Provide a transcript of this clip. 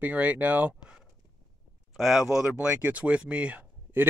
Right now. I have other blankets with me. It